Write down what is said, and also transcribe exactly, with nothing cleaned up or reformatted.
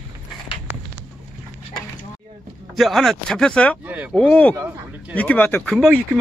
자, 하나 잡혔어요? 예, 오, 입김 맞다. 금방 입김.